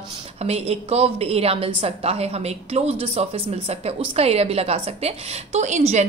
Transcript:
हमें एक curved area मिल सकता है, हमें एक क्लोज्ड सरफेस मिल सकता है, उसका एरिया भी लगा सकते हैं। तो इन जनरल।